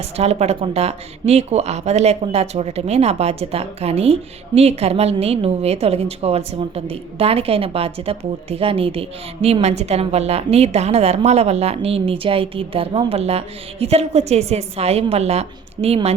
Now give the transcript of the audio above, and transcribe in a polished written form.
కష్టాలు పడకుండా, నీకు ఆపద లేకుండా చూడటమే నా బాధ్యత. కానీ నీ కర్మల్ని నువ్వే తొలగించుకోవాల్సి ఉంటుంది. దానికైన బాధ్యత పూర్తిగా నీదే. నీ మంచితనం వల్ల, నీ దాన ధర్మాల వల్ల, నీ నిజాయితీ ధర్మం వల్ల, ఇతరులకు చేసే సాయం వల్ల నీ